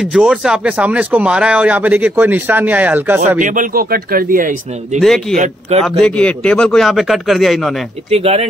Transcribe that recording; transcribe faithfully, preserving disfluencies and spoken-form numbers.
जोर से आपके सामने इसको मारा है और यहाँ पे देखिए कोई निशान नहीं आया हल्का सा भी। टेबल को कट कर दिया है इसने, देखिए आप देखिए टेबल को यहाँ पे कट कर दिया इन्होंने। इतनी गारंटी।